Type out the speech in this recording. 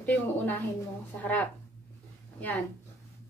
Ito yung uunahin mo sa harap. Yan.